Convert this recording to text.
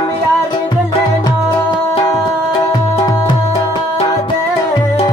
یار لیدلی نه دی.